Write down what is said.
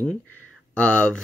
Of.